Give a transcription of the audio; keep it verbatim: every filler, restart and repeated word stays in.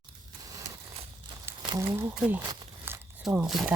โอ้ย ส่งเป็นตา